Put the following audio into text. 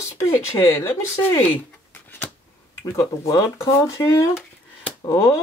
Bitch here. Let me see. We got the World card here. Oh.